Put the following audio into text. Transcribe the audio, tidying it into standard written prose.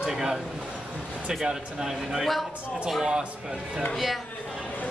Take out of tonight? I know it's a loss, but yeah.